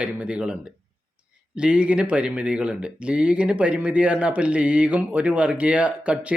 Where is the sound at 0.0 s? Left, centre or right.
Centre.